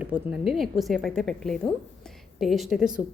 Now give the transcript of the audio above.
సరిపోతుందండి. నేను ఎక్కువసేపు అయితే పెట్టలేదు. టేస్ట్ అయితే సూపర్.